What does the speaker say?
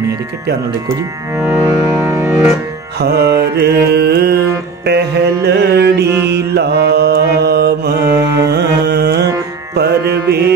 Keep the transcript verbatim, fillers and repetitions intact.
है। देखिए ध्यान नाल देखो जी। हर पहलड़ी लाम परवे।